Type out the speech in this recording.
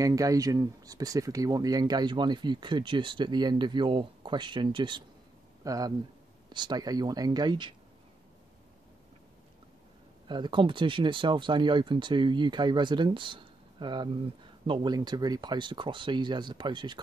Ngage and specifically want the Ngage one, if you could just at the end of your question just state that you want Ngage. The competition itself is only open to UK residents. Not willing to really post across seas as the postage